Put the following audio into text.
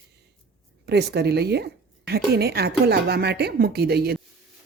Press કરી લઈએ. ઢાંકીને આથો લાવવા માટે મૂકી દઈએ.